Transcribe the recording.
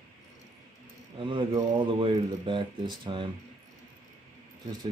I'm going to go all the way to the back this time, just to